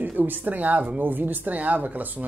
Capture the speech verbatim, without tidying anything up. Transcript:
Eu estranhava, meu ouvido estranhava aquela sonoridade.